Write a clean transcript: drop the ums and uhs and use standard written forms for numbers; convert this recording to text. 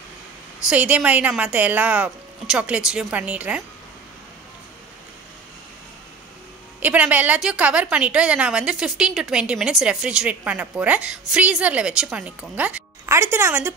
So இதே மாதிரி நான் மற்ற எல்லா சாக்லேட்ஸ்லேயும் பண்ணிடுறேன். இப்போ நம்ம எல்லாத்தையும் கவர் பண்ணிட்டோம். இதை நான் வந்து 15 to 20 minutes refrigerate பண்ண போகிறேன். ஃப்ரீசரில் வச்சு பண்ணிக்கோங்க. அடுத்து நான் வந்து